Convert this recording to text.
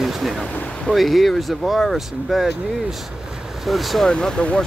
Now. All you hear is the virus and bad news. So I decided not to watch.